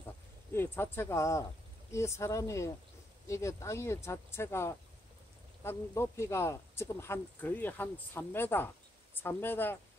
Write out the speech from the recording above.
이 자체가 이 사람이 이게 땅이 자체가 땅 높이가 지금 한 거의 한 3m, 3m.